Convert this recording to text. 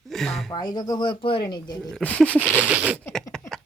ಪಾಪ ಇದಕ್ಕೆ ಪೋರಣಿ.